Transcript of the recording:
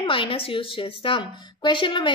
Minus use చేస్తాం. క్వశ్చన్లో.